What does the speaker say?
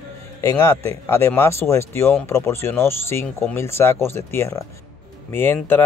En Ate, además, su gestión proporcionó 5.000 sacos de tierra, mientras